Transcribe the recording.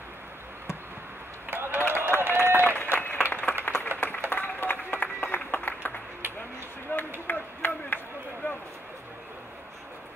Gramy, przegramy, chłopaki, gramy, trzy brawo.